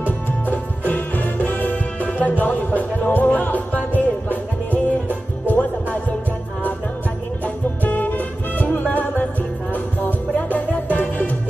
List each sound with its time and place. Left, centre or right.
0.0 s music: left
7.4 s music: left